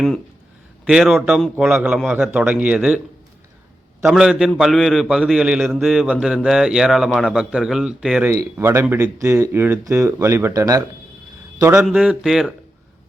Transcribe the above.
தேரோட்டம் கோலாகலமாக தொடங்கியது. தமிழகத்தின் பல்வேறு பகுதிகளிலிருந்து வந்திருந்த ஏராளமான பக்தர்கள் தேரை வடம்பிடித்து இழுத்து வழிபட்டனர். தொடர்ந்து தேர்